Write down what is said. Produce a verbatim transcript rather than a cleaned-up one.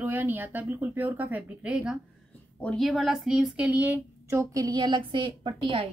रोया नहीं आता, बिल्कुल प्योर का फैब्रिक रहेगा। और ये वाला स्लीव्स के लिए, चौक के लिए अलग से पट्टी आएगी।